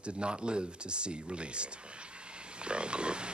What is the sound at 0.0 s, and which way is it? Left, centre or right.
A man's voice, right.